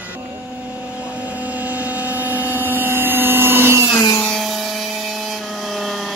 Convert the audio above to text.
(no speech)